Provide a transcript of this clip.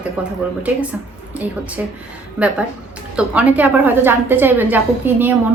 কথা বলবো, ঠিক আছে? এই হচ্ছে ব্যাপার। তো অনেকে আবার হয়তো জানতে চাইবেন যে আপু কি নিয়ে মন